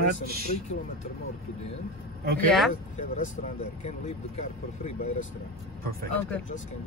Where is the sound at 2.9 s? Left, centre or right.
Left.